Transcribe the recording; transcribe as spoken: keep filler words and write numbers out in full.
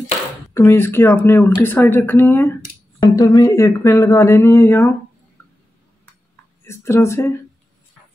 कमीज़ की आपने उल्टी साइड रखनी है। सेंटर में एक पिन लगा लेनी है यहाँ इस तरह से।